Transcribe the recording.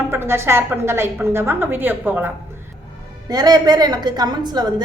பண்ணுங்கள், ஷேர் பண்ணுங்கள், லைக் பண்ணுங்கள். வாங்க வீடியோக்கு போகலாம். நிறைய பேர் எனக்கு கமெண்ட்ஸில் வந்து